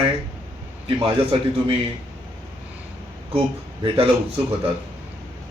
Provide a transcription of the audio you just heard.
आहे की माझ्यासाठी तुम्ही खूप भेटायला उत्सुक होतात.